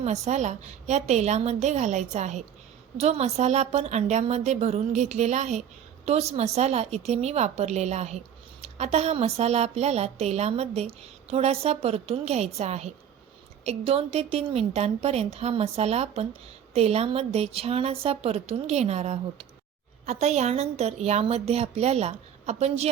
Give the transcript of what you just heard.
मसाला या तेलामध्ये घालायचा आहे. जो मसाला आपण अंड्यामध्ये भरून घेतलेला आहे तोच मसाला इथे मी वापरलेला आहे. आता हा मसाला आपल्याला तेलामध्ये थोडासा परतून घ्यायचा आहे. एक 2 ते 3 मिनिटांपर्यंत हा मसाला आपण तेलामध्ये छान असा परतून घेणार आहोत. आता यानंतर यामध्ये आपल्याला आपण जी